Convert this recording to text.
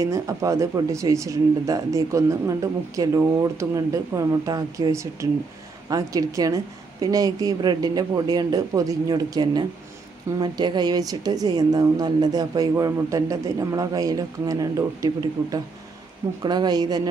അപ്പോൾ അത് പൊട്ടിച്ച് വെച്ചിട്ടുണ്ട്. അതിലേക്കൊന്ന് കണ്ട് മുക്കി എല്ലായിടത്തും കണ്ട് കോഴിമുട്ട ആക്കി വെച്ചിട്ടുണ്ട്, ആക്കിയെടുക്കുകയാണ്. പിന്നെ എനിക്ക് ഈ ബ്രെഡിന്റെ പൊടി കണ്ട് പൊതിഞ്ഞു കൊടുക്കുക തന്നെ. മറ്റേ കൈ വെച്ചിട്ട് ചെയ്യുന്നതാവും നല്ലത്. അപ്പോൾ ഈ കോഴിമുട്ടന്റെ അത് നമ്മളെ കയ്യിലൊക്കെ ഇങ്ങനെ ഉണ്ട് ഒട്ടി പിടിക്കൂട്ടോ. മുക്കണ കൈ തന്നെ.